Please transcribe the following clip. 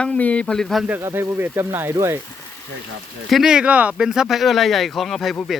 ทั้งมีผลิตภัณฑ์จากอภัยภูเบศรจำหน่ายด้วย ใช่ครับใช่ ที่นี่ก็เป็นซัพพลายเออร์รายใหญ่ของอภัยภูเบศร